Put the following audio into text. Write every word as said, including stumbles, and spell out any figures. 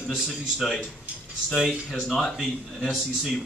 Mississippi State. State has not beaten an S E C.